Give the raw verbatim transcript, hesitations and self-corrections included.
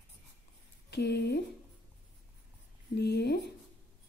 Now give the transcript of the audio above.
के लिए।